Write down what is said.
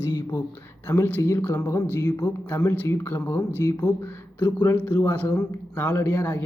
G. U. Pope. Tamil Cheyyul Kalampagam G. U. Pope. Tamil Cheyyut Kalampagam G. U. Pope. Thirukkural, Thiruvasagam, Naladiyar ஆகிய.